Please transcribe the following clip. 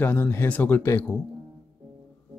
라는 해석을 빼고.